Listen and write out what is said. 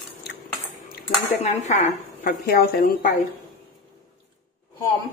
หลังจากนั้นค่ะ ผักแพวใส่ลงไป หอม